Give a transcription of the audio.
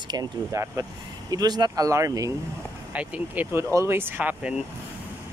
Can do that. But it was not alarming. I think it would always happen.